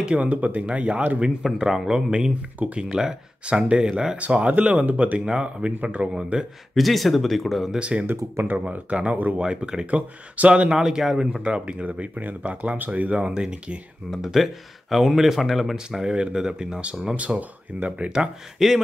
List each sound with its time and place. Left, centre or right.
0.0 s speech: right
1.4 s speech: centre
4.2 s speech: right
5.2 s speech: centre
5.7 s speech: right
6.7 s speech: centre
7.8 s speech: right
9.4 s speech: centre
10.7 s speech: centre
14.1 s speech: centre
17.4 s speech: right
18.1 s speech: centre